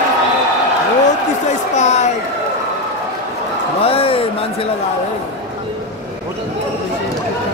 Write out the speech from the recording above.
हो, त्यस्तो स्पाइक ल है, मान्छेलाई लाग्यो है।